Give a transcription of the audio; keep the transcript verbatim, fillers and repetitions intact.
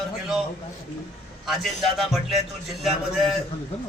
गेलो. अजित दादा म्हटले, तू जिल्ह्यामध्ये.